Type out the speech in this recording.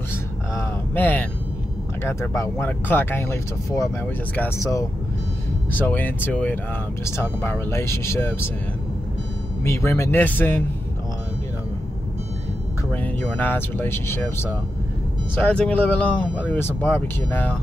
Man, I got there about 1 o'clock. I ain't leave till 4, man. We just got so into it. Just talking about relationships and me reminiscing on, you know, Korynn, you and I's relationship. So sorry it took me a little bit long. Probably with some barbecue now.